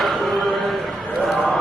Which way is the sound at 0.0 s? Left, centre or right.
Centre.